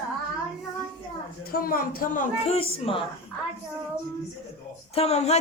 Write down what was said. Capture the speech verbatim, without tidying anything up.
Tamam tamam, kızma. Tamam hadi.